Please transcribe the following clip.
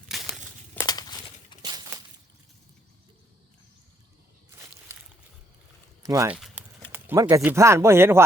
ห่วย มันก็สิผ่านบ่เห็น